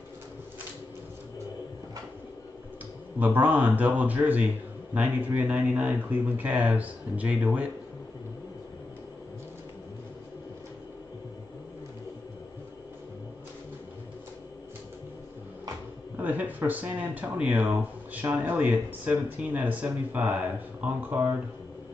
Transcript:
LeBron, double jersey, 93 and 99, Cleveland Cavs, and Jay DeWitt. Another hit for San Antonio, Sean Elliott, 17 out of 75, on card.